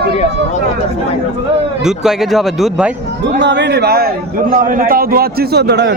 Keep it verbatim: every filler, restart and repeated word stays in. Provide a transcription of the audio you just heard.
দুধ কয় কেজি হবে দুধ ভাই? দুধ নামেনি ভাই, দুধ নামেনি, তাও দোয়াচ্ছি চোদ্দ টাকা।